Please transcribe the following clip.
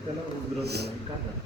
त्याला विरोध झाला का झाला?